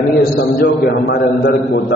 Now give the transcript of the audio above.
ये समझो कि हमारे अंदर कोताही।